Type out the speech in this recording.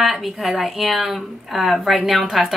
Because I am right now until I start